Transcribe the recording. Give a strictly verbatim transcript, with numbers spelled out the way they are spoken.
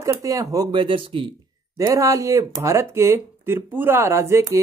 करते हैं hog badgers की। बहरहाल ये भारत के त्रिपुरा राज्य के।